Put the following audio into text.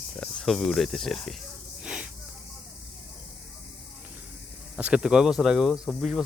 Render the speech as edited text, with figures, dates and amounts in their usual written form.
ছবি উঠাইতেছি আর কি। আজকে তো কয় বছর আগে? 24 বছর।